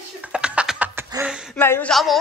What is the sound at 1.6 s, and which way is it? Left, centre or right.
Speech, centre.